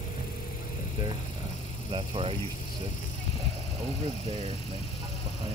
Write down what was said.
Right there, that's where I used to sit. Over there, next behind.